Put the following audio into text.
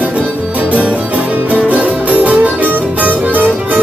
(no speech)